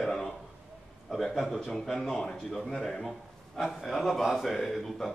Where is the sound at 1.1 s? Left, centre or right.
Centre.